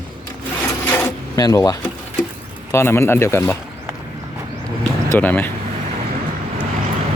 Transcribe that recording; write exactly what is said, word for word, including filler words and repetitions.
แม่นบอกว่า ตอนนั้นมันอันเดียวกันบ่ ตัวไหนไหม?